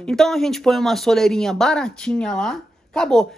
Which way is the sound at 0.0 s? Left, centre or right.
Centre.